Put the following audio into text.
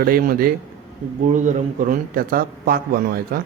कढईमध्ये गूळ गरम करून त्याचा पाक बनवायचा.